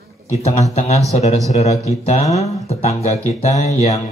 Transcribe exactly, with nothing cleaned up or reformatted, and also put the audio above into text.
Di tengah-tengah saudara-saudara kita, tetangga kita yang